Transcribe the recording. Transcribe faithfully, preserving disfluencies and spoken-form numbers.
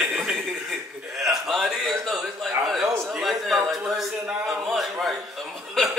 Yeah. No, it is though. It's like what? I know. Yeah, it's Something like that. Like about twenty cents an hour. A month, right? A month.